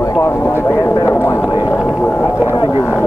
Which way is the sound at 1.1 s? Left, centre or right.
Left.